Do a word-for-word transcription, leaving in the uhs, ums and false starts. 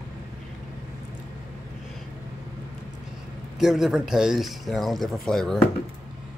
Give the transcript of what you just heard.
Give a different taste, you know, different flavor.